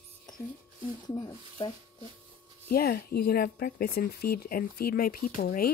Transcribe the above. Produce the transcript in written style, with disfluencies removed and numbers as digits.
You can have breakfast. Yeah, you can have breakfast and feed my people, right?